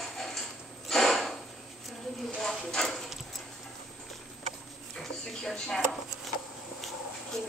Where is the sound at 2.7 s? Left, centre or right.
Centre.